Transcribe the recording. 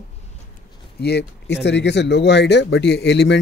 ये इस तरीके से लोगो हाइड है, बट ये एलिमेंट।